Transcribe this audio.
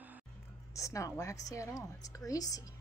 It's not waxy at all. It's greasy.